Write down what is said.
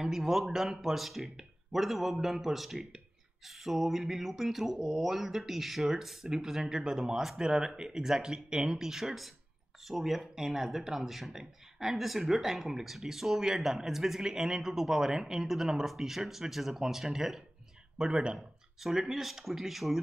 And the work done per state. What is the work done per state? So we'll be looping through all the t-shirts represented by the mask. There are exactly n t-shirts. So we have n as the transition time, and this will be your time complexity. So we are done. It's basically n into 2 power n into the number of t-shirts, which is a constant here, but we're done. So let me just quickly show you.